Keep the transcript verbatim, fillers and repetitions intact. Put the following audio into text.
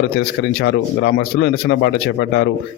తిరస్కరించారు. గ్రామస్తులు నిరసన బాట చేపట్టారు.